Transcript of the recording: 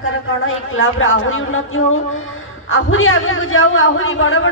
କଣ ଏଇ କ୍ଲବର ଆହୁରି ଉନ୍ନତି ହଉ, ଆହୁରି ଆଗକୁ ଯାଉ, ଆହୁରି ବଡ଼ ବଡ଼।